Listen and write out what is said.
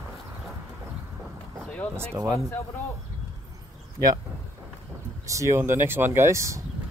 See you on the next one, Salvador. Yeah. See you on the next one, guys.